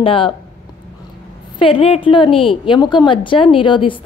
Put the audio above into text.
ఫెర్రేట్లోని ఎముక మజ్జ నిరోధిస్తుంది.